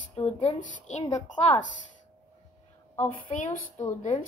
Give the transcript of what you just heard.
Students in the class. A few students.